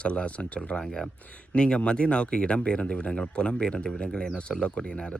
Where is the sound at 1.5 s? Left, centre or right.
Left.